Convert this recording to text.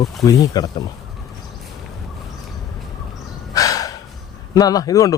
കുരുങ്ങി കിടക്കുന്നു. എന്നാ ഇത് കൊണ്ടു.